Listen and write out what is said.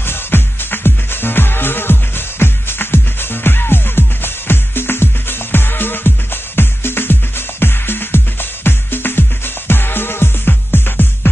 (no speech)